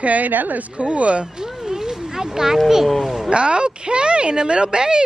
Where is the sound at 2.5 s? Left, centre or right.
Centre.